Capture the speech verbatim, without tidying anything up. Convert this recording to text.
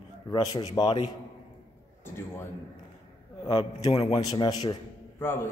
The wrestler's body? To do one. Uh, doing it one semester. Probably.